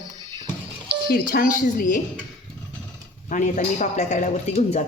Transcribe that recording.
खीर छान शिजली आहे आणि आता मी पापड्या करायला वरती घेऊन जाते.